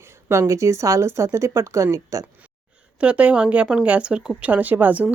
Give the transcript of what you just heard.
वांग्याची साल असतात ना ते पटकन निघतात. तर आता हे वांगे आपण गॅसवर खूप छान असे भाजून.